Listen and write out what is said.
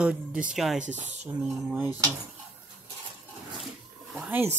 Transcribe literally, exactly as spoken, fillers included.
Oh, this guy is swimming away, so why is